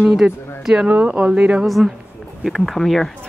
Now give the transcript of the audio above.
Need a Dirndl or Lederhosen, you can come here.